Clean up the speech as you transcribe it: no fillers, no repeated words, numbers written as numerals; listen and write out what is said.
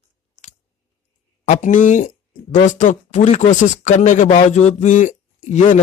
अपनी दोस्तों पूरी कोशिश करने के बावजूद भी ये।